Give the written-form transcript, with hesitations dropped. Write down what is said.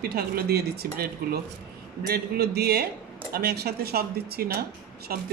পিঠাগুলো দিয়ে দিচ্ছি, ব্রেডগুলো দিয়ে আমি একসাথে সব দিচ্ছি না, সব।